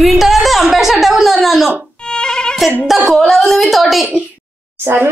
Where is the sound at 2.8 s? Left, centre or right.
Centre.